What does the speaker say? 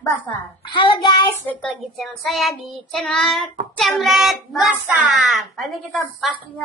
Basar. Halo guys, balik lagi channel saya di channel Cemret Basar. Ini kita pastinya.